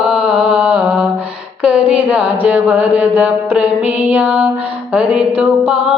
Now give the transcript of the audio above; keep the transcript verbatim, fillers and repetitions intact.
ಕರಿರಾಜವರದ ಪ್ರಮೇಯ ಅರಿತು.